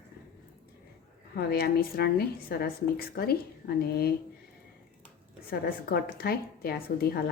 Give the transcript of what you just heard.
હવે આ મિશ્રણને સરસ મિક્સ કરી અને સરસ ઘટ થાય ત્યાં સુધી.